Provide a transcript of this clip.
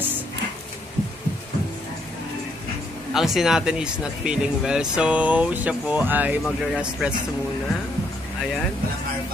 Ang sinatin is not feeling well. So, siya po ay magre-rest-rest muna. Ayan.